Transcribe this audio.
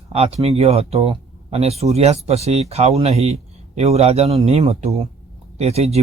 આથમી ગયો હતો અને સૂર્યાસ્ત પછી ખાવું નહીં એવું રાજાનો નિયમ હતું. તેથી.